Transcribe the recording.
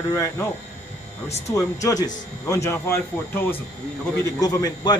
Do right now. I restore him judges, 144,000. That gonna be the government body.